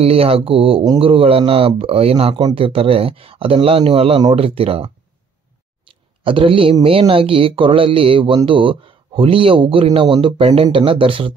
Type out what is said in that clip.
ಹಾಗೂ ಉಂಗುರುಗಳನ್ನು ಏನು ಹಾಕೊಂತಿರ್ತಾರೆ ಅದನ್ನೆಲ್ಲ ನೀವೆಲ್ಲ ನೋಡಿರ್ತೀರ. ಅದರಲ್ಲಿ ಮೇನ್ ಆಗಿ ಕೊರಳಲ್ಲಿ ಒಂದು ಹುಲಿಯ ಉಗುರಿನ ಒಂದು ಪೆಂಡೆಂಟನ್ನು ಧರಿಸಿರ್ತಾರೆ.